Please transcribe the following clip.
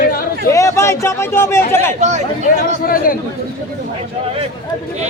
এ ভাই, চাপাইতে হবে এই জায়গায়।